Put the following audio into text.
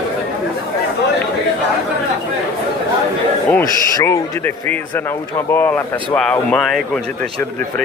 Um show de defesa na última bola, pessoal. Maicon de Teixeira de Freitas.